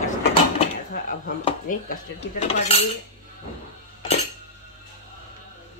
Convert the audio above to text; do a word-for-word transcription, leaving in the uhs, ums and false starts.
Custard बनाया था। अब हम अपने कस्टर्ड की तरफ आ जाएंगे।